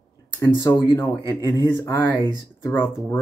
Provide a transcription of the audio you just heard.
And so, you know, in his eyes throughout the world,